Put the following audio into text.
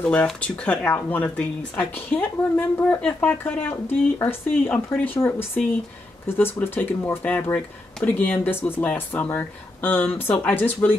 Left to cut out one of these. I can't remember if I cut out D or C. I'm pretty sure it was C because this would have taken more fabric. But again, this was last summer. So I just really